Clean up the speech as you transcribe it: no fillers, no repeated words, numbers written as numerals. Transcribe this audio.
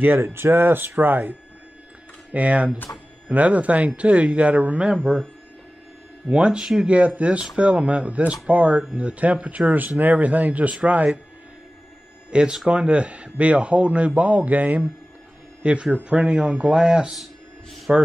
Get it just right. And another thing too, you got to remember, once you get this filament with this part and the temperatures and everything just right, it's going to be a whole new ball game if you're printing on glass versus